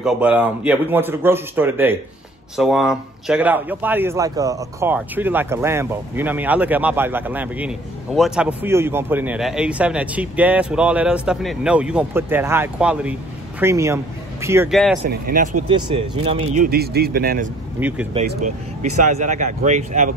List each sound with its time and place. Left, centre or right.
0.0 s speech: centre
15.0 s speech: right
15.7 s speech: centre
16.6 s speech: right
17.7 s speech: centre
18.2 s speech: right